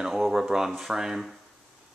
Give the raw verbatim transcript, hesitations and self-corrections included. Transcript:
An oil rubber on frame.